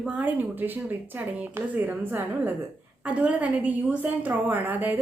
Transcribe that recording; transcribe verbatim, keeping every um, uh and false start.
ഒരുപാട് nutrition rich അടങ്ങിയിട്ടുള്ള serums ആണ് ഉള്ളത്. അതുപോലെ തന്നെ ഇത് use and throw ആണ്. അതായത്.